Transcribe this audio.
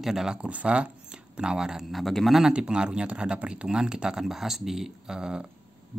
Adalah kurva penawaran. Nah, bagaimana nanti pengaruhnya terhadap perhitungan kita akan bahas di